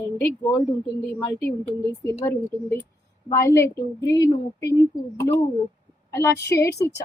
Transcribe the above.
అండి. గోల్డ్ ఉంటుంది, మల్టీ ఉంటుంది, సిల్వర్ ఉంటుంది, violet, green, pink, blue, అలా షేడ్స్.